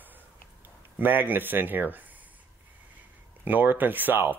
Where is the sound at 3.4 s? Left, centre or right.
Right.